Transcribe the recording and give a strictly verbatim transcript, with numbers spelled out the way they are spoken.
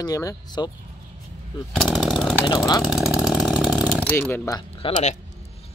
Anh em nhé, xốp. Ừ. Dễ nổ lắm. Zin nguyên bản khá là đẹp.